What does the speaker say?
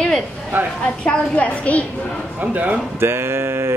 David, Hi. I challenge you at skate. I'm down. Dang.